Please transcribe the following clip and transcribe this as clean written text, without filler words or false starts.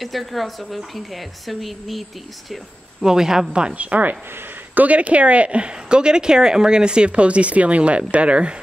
If they're girls, they're little pink eggs, so we need these two. Well, we have a bunch. All right. Go get a carrot. Go get a carrot, and we're going to see if Posey's feeling better.